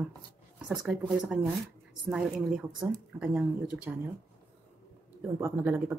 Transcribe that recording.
Subscribe po kayo sa kanya, Smile Emily Jocson, ang kanyang YouTube channel. Doon po ako naglalagay pag